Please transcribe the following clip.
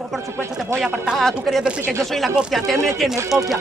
Por supuesto te voy a apartar. Tú querías decir que yo soy la copia, te me tienes copia.